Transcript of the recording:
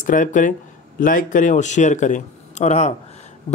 Subscribe करें, like करें और शेयर करें। और हाँ,